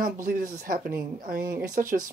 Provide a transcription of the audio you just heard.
Not believe this is happening. I mean, it's such a